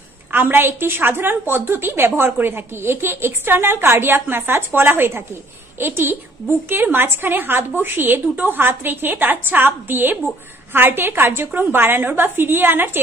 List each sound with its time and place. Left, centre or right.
0.3 s a woman's voice: right